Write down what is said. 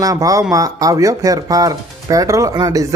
ભાવમાં આવ્યો ફેરફાર. પેટ્રોલ અને ડીઝલ.